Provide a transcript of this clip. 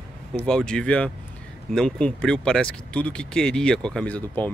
O Valdívia não cumpriu, parece que tudo que queria com a camisa do Palmeiras.